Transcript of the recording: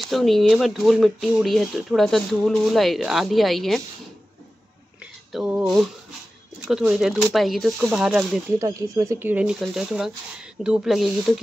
तो नहीं है, पर धूल मिट्टी उड़ी है, तो थोड़ा सा धूल वूल आधी आई है। तो इसको थोड़ी देर धूप आएगी तो इसको बाहर रख देती हूँ ताकि इसमें से कीड़े निकल जाए, थोड़ा धूप लगेगी तो।